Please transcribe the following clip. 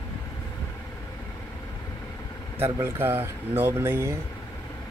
Trouble का knob नहीं है।